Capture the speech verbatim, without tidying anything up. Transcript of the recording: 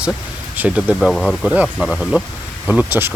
সেটাতে ব্যবহার করে আপনারা হলো হলুদ চাষ।